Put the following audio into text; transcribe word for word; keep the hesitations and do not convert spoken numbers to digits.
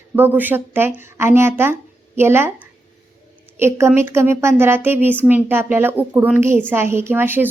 बघू शकताय. आणि आता याला एक कमीत कमी पंधरा ते वीस मिनटं आपल्याला उकडून घ्यायचं आहे किंवा शिज.